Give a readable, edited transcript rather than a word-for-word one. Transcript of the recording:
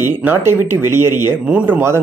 நாட்டை விட்டு வெளியேறிய 3 மாதங்கள்.